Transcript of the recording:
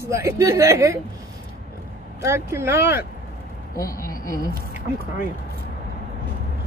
Like today. I cannot. I'm crying.